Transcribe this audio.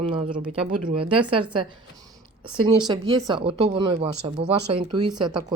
Треба зробити, або друге. Де серце сильніше б'ється, ото воно й ваше, бо ваша інтуїція також.